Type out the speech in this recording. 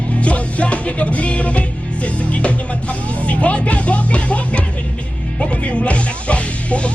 ชนชั้นอย่างกับพีระมิดเศรษฐกิจยังมาทำกูสิ พร้อมกันพร้อมกันพร้อมกัน เป็นมิตรพวกกับฟิวไลนักกอล์ฟพวกกับ